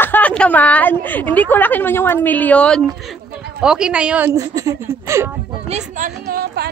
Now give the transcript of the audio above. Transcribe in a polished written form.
Naman. Hindi ko laki naman yung 1 million. Okay na yun. At least, ano no, paano.